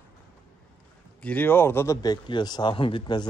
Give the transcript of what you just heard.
Giriyor, orada da bekliyor sağım bitmesin.